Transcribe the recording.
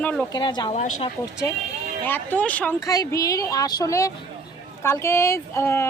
লোকেরা যাওয়া আসা করছে, এত সংখ্যায় ভিড়। আসলে কালকে।